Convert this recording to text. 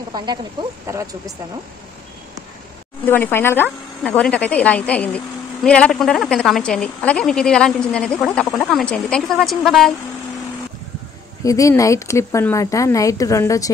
ఇంకా పండాక మీకు తర్వాత చూపిస్తాను. ఇదిగోండి ఫైనల్గా నా గోరింటాకు అయితే ఇలా అయితే అయింది. మీరు ఎలా పెట్టుకుంటారో నాకు కింద కామెంట్ చేయండి. అలాగే మీకు ఇది ఎలా అనిపించింది అనేది కూడా తప్పకుండా కామెంట్ చేయండి. Thank you for watching. Bye. ఇది నైట్ క్లిప్ అనమాట. నైట్ రెండో.